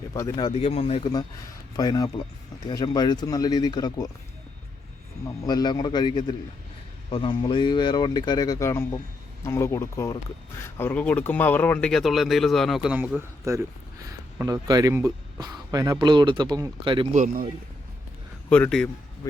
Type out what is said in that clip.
അപ്പോൾ അതിന്റെ അധികം വന്നേക്കുന്ന പൈനാപ്പിൾ അത്യാവശ്യം പഴുത്ത് നല്ല രീതിയിൽ കിടക്കുക. നമ്മളെല്ലാം കൂടെ കഴിക്കത്തില്ല. അപ്പോൾ നമ്മൾ ഈ വേറെ വണ്ടിക്കാരെയൊക്കെ കാണുമ്പം നമ്മൾ കൊടുക്കും അവർക്ക്. അവർക്ക് കൊടുക്കുമ്പോൾ അവരുടെ വണ്ടിക്കകത്തുള്ള എന്തെങ്കിലും സാധനമൊക്കെ നമുക്ക് തരും. അതുകൊണ്ട് കരിമ്പ്, പൈനാപ്പിൾ കൊടുത്തപ്പം കരിമ്പ് തന്നവർ ഒരു ടീം.